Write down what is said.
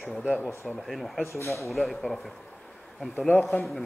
والشهداء والصالحين وحسن أولئك رفيقا. انطلاقا من.